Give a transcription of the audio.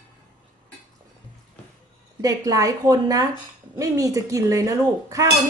เด็กหลายคนนะ ไม่มีจะกินเลยนะลูกข้าว